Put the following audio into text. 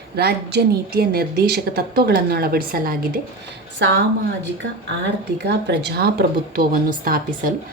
ರಾಜ್ಯ ನೀತಿಯ ನಿರ್ದೇಶಕ ತತ್ವಗಳನ್ನು ಅಳವಡಿಸಲಾಗಿದೆ. ಸಾಮಾಜಿಕ ಆರ್ಥಿಕ ಪ್ರಜಾಪ್ರಭುತ್ವವನ್ನು ಸ್ಥಾಪಿಸಲು.